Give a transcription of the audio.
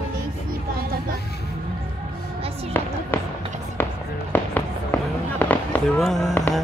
On est ici, pas là-bas. Ah si, j'entends. The one.